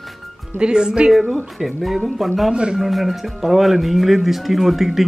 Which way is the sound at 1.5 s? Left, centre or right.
Centre.